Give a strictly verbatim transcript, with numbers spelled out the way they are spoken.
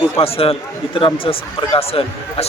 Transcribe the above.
Group असेल, इतर आमचा संपर्क असेल.